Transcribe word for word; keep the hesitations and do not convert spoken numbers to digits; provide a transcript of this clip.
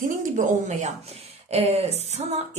Senin gibi olmaya, e, sana